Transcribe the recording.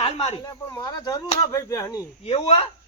હાલ મારી. એટલે પણ મારે જરૂર છે ભાઈ ભેંસની. એવું હે?